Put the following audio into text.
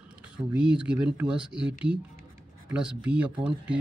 So V is given to us AT plus B upon T.